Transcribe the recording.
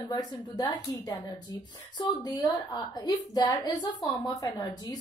Converts into the heat energy. So there are, if there is a form of energy,